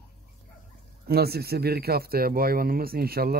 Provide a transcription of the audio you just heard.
Nasipse 1-2 haftaya bu hayvanımız inşallah.